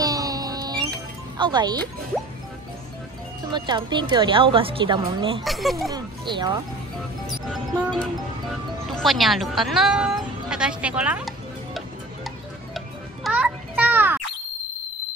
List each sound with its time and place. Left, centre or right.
0.0 s music: centre
1.4 s a woman's voice: centre
3.5 s a woman's voice: centre
5.4 s speech: centre
5.9 s a woman's voice: centre
8.9 s speech: centre
12.7 s music: centre